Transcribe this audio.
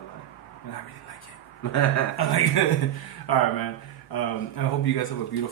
I really like it. I like it. All right, man. I hope you guys have a beautiful.